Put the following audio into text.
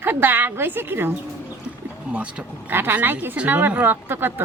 দাগ হয়েছে কিরকম, মাছটা খুব কাটা নাই কিছু না, আবার রক্ত কত।